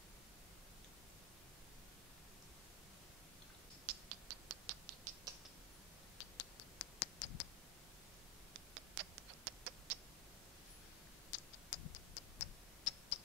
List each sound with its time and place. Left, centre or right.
3.8 s rodents: right
6.1 s tick: left
8.5 s tick-tock: right
11.2 s tick-tock: left